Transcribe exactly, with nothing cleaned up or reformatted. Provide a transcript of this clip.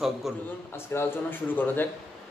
Solve করব। আজকের আলোচনা শুরু করা যাক।